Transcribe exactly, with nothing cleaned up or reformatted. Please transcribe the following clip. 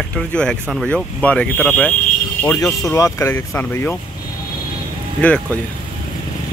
Tractor जो है किसान भाइयों बारह की तरफ है और जो शुरुआत करेगा किसान भाइयों, ये देखो जी।